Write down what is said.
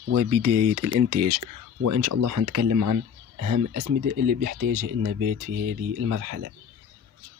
وبداية الإنتاج. وإن شاء الله حنتكلم عن أهم الأسمدة اللي بيحتاجها النبات في هذه المرحلة.